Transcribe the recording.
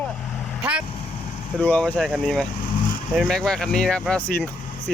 ทาง ดูว่าใช่คันนี้ไหม เห็นแม็กว่าคันนี้นะครับเพราะซีล